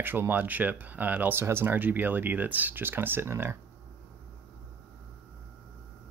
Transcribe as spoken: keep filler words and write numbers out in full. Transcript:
Actual mod chip. Uh, it also has an R G B L E D that's just kinda sitting in there.